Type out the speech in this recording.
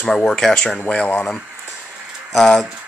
My Warcaster and wail on them.